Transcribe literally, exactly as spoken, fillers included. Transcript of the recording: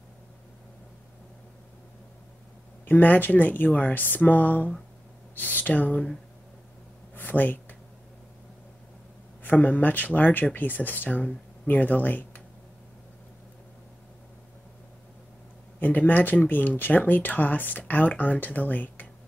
Imagine that you are a small stone flake from a much larger piece of stone near the lake. And imagine being gently tossed out onto the lake.